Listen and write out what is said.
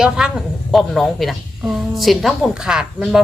ยวทางอ้อมหนองพี่นะ อ๋อ สินทั้งพุ่นขาดมันบ่